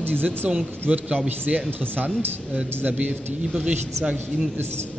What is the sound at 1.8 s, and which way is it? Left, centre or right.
Speech, right.